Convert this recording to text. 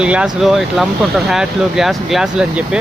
గ్లాసులు ఇట్లా అమ్ముతుంటారు, హ్యాట్లు గ్లాసులు అని చెప్పి.